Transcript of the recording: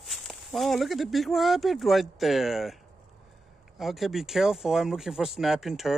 Wow, look at the big rabbit right there. Okay, be careful. I'm looking for snapping turtle.